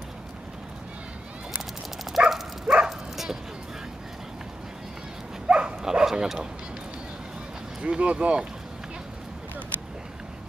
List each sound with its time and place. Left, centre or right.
2.1 s dog: centre
2.6 s bow-wow: right
5.5 s dog: right
5.9 s bow-wow: centre
7.8 s speech: right